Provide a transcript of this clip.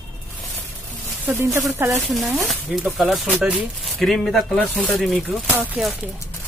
So దీంట్లో కూడా colours ఉన్నాయా? దీంట్లో కలర్స్ ఉంటుంది, క్రీమ్ మీద కలర్స్ ఉంటుంది మీకు. Okay okay.